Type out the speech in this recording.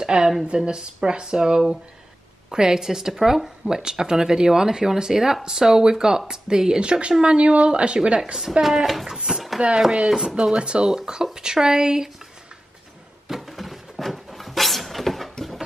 The Nespresso Creatista Pro, which I've done a video on if you want to see that. So we've got the instruction manual, as you would expect. There is the little cup tray.